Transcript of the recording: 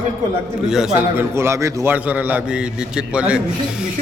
बिलकुल, अगदी बिलकुल. येस, बिलकुल. आम्ही धुवाड सरला आम्ही निश्चितपणे. आणि विशेष.